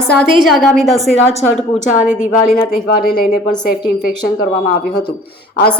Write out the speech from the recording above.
સાથે જ આગામી દશેરા, છઠ પૂજા અને દિવાળીના તહેવારને લઈને પણ સેફ્ટી ઇન્સ્પેક્શન કરવામાં આવ્યું હતું. આ.